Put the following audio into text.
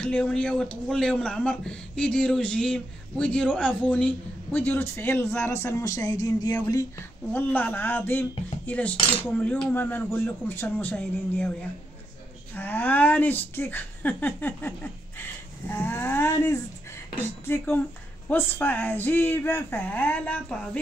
يخليهم ليا ويطول لهم العمر، يديروا j'aime ويديروا abonner ويديروا تفعيل الجرس المشاهدين ديالي. والله العظيم الا جبت لكم اليوم ما نقول لكم المشاهدين ديالي، هاني جبت لكم هاني جبت لكم وصفه عجيبة فعاله طبيعية.